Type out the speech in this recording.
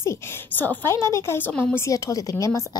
So finally, guys, Mamusia told the Ngemas.